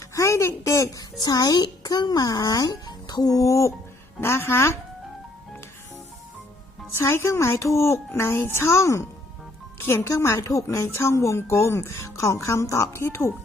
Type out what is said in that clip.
ให้เด็กๆใช้เครื่องหมายถูกนะคะ ใช้เครื่องหมายถูกในช่อง เขียนเครื่องหมายถูกในช่องวงกลมของคำตอบที่ถูก